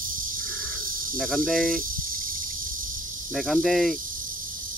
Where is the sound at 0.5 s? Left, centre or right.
Centre.